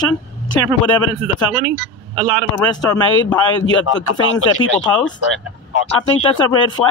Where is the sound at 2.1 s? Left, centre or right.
Right.